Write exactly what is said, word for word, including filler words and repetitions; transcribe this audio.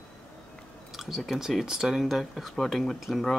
As you can see, it's telling that exploiting with Limbra.